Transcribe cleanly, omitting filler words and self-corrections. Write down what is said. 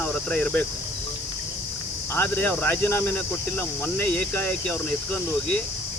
ಅವ್ರ ಹತ್ರ ಇರಬೇಕು. ಆದರೆ ಅವ್ರು ರಾಜೀನಾಮೆನೇ ಕೊಟ್ಟಿಲ್ಲ. ಮೊನ್ನೆ ಏಕಾಏಕಿ ಅವ್ರನ್ನ ಎತ್ಕೊಂಡು ಹೋಗಿ.